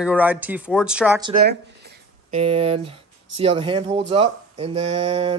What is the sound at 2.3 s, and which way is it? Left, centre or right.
Speech, centre.